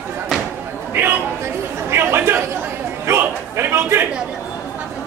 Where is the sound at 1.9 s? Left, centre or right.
Right.